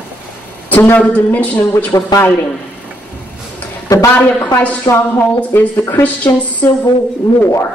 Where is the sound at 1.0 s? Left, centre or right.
Left.